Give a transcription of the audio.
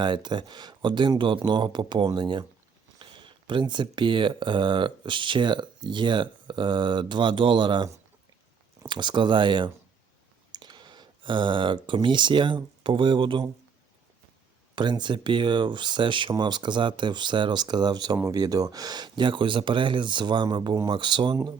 Один до одного поповнення. В принципі, ще є 2 долара складає комісія по виводу. В принципі, все, що мав сказати, все розказав в цьому відео. Дякую за перегляд. З вами був Максон.